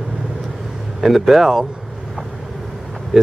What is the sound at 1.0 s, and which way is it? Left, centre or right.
Speech, centre.